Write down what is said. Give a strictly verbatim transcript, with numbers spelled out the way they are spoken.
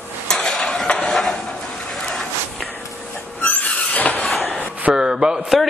For about thirty.